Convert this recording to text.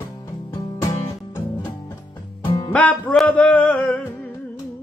My brother.